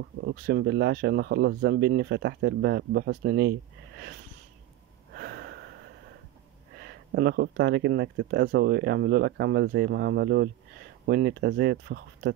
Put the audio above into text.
اقسم بالله عشان اخلص ذنبي اني فتحت الباب بحسن نية. أنا خفت عليك انك تتأذى ويعملوا لك عمل زي ما عملولي، واني اتأذيت فخفت.